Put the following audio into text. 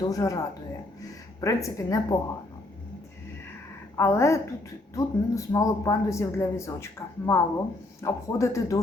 Дуже радує. В принципі, непогано. Але тут мінус: мало пандусів для візочка. Мало. Обходити дуже.